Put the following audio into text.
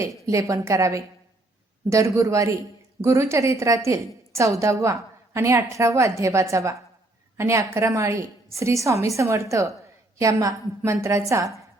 लेपन करावे. दर गुरुवारी गुरुचरित्रातील 14वा आणि 18वा अध्याय वाचावा आणि 11 माळी श्री स्वामी समर्थ या मंत्राचा.